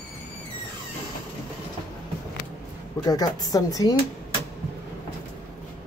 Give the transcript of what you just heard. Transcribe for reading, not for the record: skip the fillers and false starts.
We're going to go up to 17.